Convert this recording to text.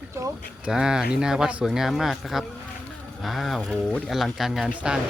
จ้านี่หน้าวัดสวยงามมากนะครับ อ้าวโหนี่อลังการงานสร้าง